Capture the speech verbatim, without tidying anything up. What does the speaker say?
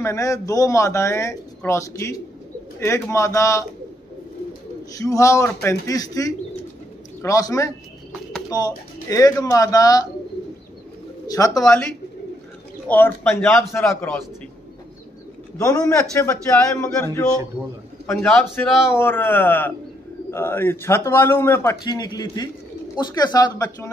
मैंने दो मादाएं क्रॉस की, एक मादा चूहा और पैंतीस थी क्रॉस में, तो एक मादा छत वाली और पंजाब सरा क्रॉस थी। दोनों में अच्छे बच्चे आए, मगर जो पंजाब सिरा और छत वालों में पट्टी निकली थी उसके साथ बच्चों ने।